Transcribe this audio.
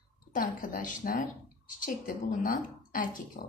Bu da arkadaşlar çiçekte bulunan erkek organ.